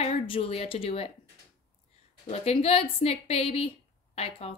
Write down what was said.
Hired Julia to do it. Looking good, Snick baby, I call